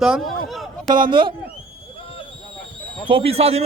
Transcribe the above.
Yakalandı. Top İsa Demir.